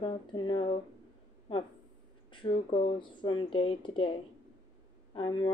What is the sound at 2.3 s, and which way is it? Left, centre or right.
Speech, left.